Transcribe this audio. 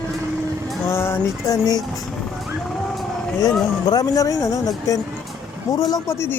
Mga anik-anik. Ayan, oh. Marami na rin ano, nag-tent. Mura lang pati dito.